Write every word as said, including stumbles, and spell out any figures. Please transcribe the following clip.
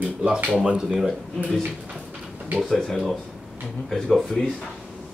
Last four months only, right? Mm. This both sides hair loss. Mm-hmm. Has it got fleas?